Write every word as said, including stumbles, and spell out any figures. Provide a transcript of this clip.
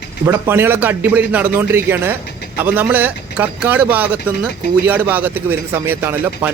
ഇവിടെ പണികളൊക്കെ അടിപൊളിയായിട്ട് നടന്നുകൊണ്ടിരിക്കുകയാണ്. അപ്പം നമ്മൾ കക്കാട് ഭാഗത്തുനിന്ന് കൂരിയാട് ഭാഗത്തേക്ക് വരുന്ന സമയത്താണല്ലോ.